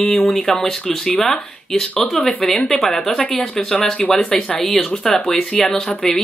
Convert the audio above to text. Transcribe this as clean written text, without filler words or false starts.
Única, muy exclusiva, y es otro referente para todas aquellas personas que igual estáis ahí, os gusta la poesía, no os atrevéis.